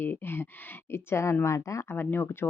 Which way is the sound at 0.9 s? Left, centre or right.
Left.